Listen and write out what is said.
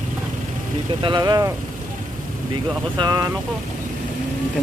Dito talaga, bigo ako sa ano ko.